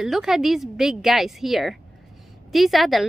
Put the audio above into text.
Look at these big guys here. These are the